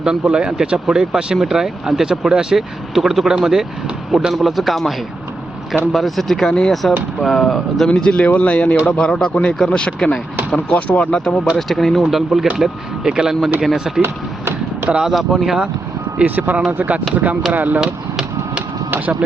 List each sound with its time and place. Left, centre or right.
0.0 s speech: centre
7.9 s speech: centre
11.5 s speech: centre
15.1 s speech: centre
16.1 s speech: right
17.7 s a sound: centre
18.9 s vehicle: right